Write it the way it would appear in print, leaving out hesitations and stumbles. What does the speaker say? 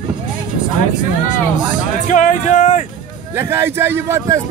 Let's go, AJ! Lekker AJ, you got this.